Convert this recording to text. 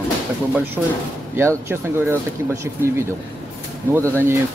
Такой большой. Я, честно говоря, таких больших не видел. Ну вот это они.